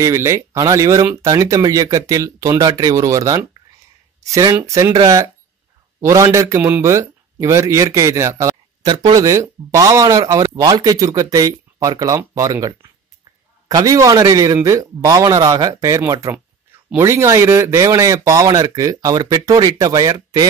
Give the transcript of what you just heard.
தெரியவில்லை. ஆனால் இவரும் தனித்தமிழ் இயக்கத்தில் தொண்டாற்றிய ஒருவர்தான். சென்ற ஓராண்டிற்கு முன்பு இவர் இயற்கை எழுதினார். தற்பொழுது பாவாணர் அவர் வாழ்க்கை சுருக்கத்தை பார்க்கலாம் வாருங்கள். கவிவாணரிலிருந்து பாவாணராக பெயர் மாற்றம். மொழிஞாயிறு தேவநேய பாவாணருக்கு அவர் பெற்றோர் இட்ட பெயர்.